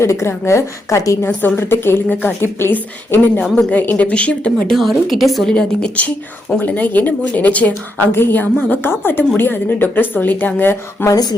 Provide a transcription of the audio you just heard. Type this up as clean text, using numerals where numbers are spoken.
எடுக்கிறாங்க. கார்த்தி, நான் சொல்றதை கேளுங்க கார்த்தி, ப்ளீஸ் என்ன நம்புங்க. இந்த விஷயத்தை மட்டும் அருண் கிட்ட சொல்லிடாதீங்க. ச்சீ, உங்களை நான் என்னமோ நினைச்சேன். அங்கே என் அம்மாவை காப்பாற்ற முடியாதுன்னு டாக்டர் சொல்லிட்டாங்க. மனசுல.